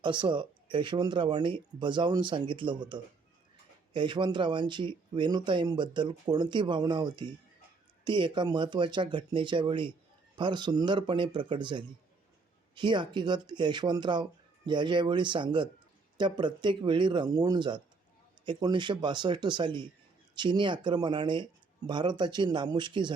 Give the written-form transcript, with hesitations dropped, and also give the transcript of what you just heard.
असं यशवंतरावांनी बजावून सांगितलं होतं. यशवंतरावांची वेणूताईंबद्दल कोणती भावना होती, ती एका महत्त्वाच्या घटनेच्या वेळी फार सुंदरपणे प्रकट झाली. ही हकीकत यशवंतराव ज्या ज्यावेळी सांगत त्या प्रत्येक वेळी रंगून जात. 1962 साली चिनी आक्रमणाने भारताची नामुष्की झाली.